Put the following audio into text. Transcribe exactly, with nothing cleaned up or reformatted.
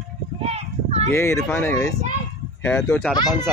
ये इरफान है गाइस, है तो चार पाँच।